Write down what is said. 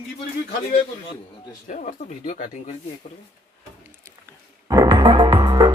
କରିକି ଖାଲି କରୁଛୁ। ସେ ଆମର ତ ଭିଡ଼ିଓ କାଟିଂ କରିକି ଇଏ କରିବେ।